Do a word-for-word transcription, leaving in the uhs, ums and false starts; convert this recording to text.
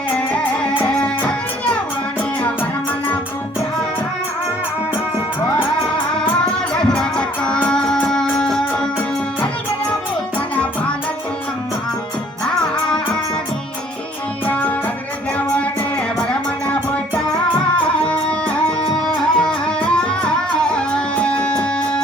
కదిరిదేవుని వరమల పుట్ట. కదిరిగల ముత్తల బాల చెల్లమ్మ నాడియా. కదిరిదేవుని వరమన పుట్ట.